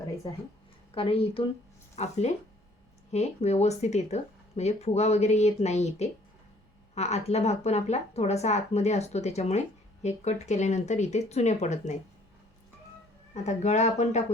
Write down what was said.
करायचं आहे, कारण इथून आपले हे व्यवस्थित येतं, म्हणजे फुगा वगैरे येत नाही इथे. हा आतला भाग पण आपला थोडासा आतमध्ये असतो, त्याच्यामुळे हे कट केल्यानंतर इथे चुने पडत नाही. आता गळा आपण टाकू.